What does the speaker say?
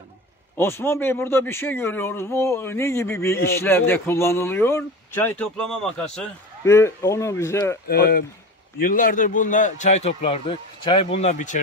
Osman Bey, burada bir şey görüyoruz. Bu ne gibi bir işlevde kullanılıyor? Çay toplama makası. Ve onu bize Yıllardır bununla çay toplardık. Çay bununla biçerdik.